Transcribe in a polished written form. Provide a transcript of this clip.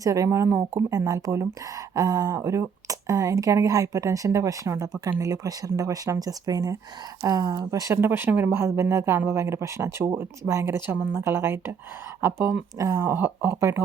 ചെറിയ മോനെ നോക്കും. എന്നാൽ പോലും ഒരു എനിക്കാണെങ്കിൽ ഹൈപ്പർ ടെൻഷൻ്റെ പ്രശ്നമുണ്ട്. അപ്പോൾ കണ്ണിൽ പ്രഷറിൻ്റെ പ്രശ്നം, ചെസ്റ്റ് പെയിന്, പ്രഷറിൻ്റെ പ്രശ്നം വരുമ്പോൾ ഹസ്ബൻഡിനെ കാണുമ്പോൾ ഭയങ്കര പ്രശ്നമാണ്, ഭയങ്കര ചുമന്ന കളറായിട്ട്. അപ്പം ഉറപ്പായിട്ടും.